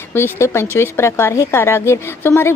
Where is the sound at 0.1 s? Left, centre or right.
Left.